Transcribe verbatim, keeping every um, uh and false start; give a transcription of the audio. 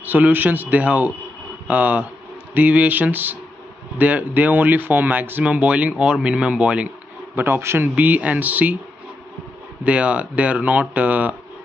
Solutions, they have uh, deviations. They, they only form maximum boiling or minimum boiling. But option B and C, they are they are not uh,